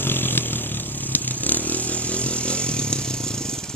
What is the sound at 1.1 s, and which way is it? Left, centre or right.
Motorcycle, left.